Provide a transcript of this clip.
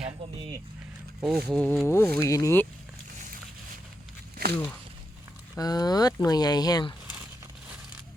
หอมก็มี โอ้โหหวีนี้ ดู เปิดหน่วยใหญ่แห้ง